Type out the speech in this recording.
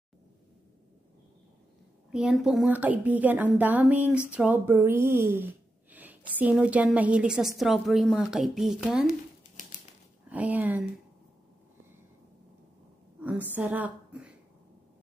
Ayan po mga kaibigan, ang daming strawberry. Sino dyan mahilig sa strawberry mga kaibigan? Ayan. Ang sarap.